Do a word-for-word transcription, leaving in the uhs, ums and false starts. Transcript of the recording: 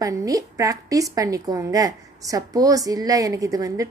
பண்ணி ப்ராக்டிஸ் பண்ணிக்கோங்க. சப்போஸ் இல்லை எனக்கு இது வந்து.